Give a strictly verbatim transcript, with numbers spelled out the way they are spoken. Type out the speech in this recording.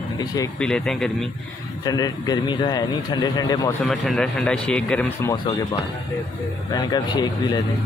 Shake P लेते हैं, गर्मी ठंडे गर्मी तो है नहीं, ठंडे ठंडे मौसम में ठंडा ठंडा शेक गर्म समोसों के बाद। मैंने कहा शेक पी लेते हैं।